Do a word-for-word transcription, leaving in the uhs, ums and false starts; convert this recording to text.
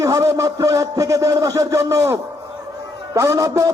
হবে মাত্র এক থেকে দেড় মাসের জন্য, কারণ আপনারা।